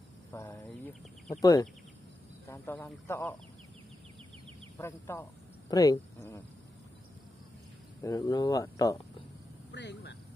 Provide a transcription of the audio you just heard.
Bayu. Apa ya? Cantolan tok. Pring tok. Pring. Heeh. Menawa tok. Pring, Pak.